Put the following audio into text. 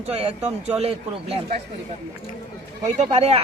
একদম জলের প্রবলেম হইতে পারে।